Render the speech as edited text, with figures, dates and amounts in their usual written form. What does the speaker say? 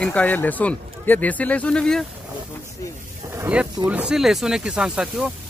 इनका ये लहसुन, ये देसी लहसुन है भैया, ये तुलसी लहसुन है किसान साथियों।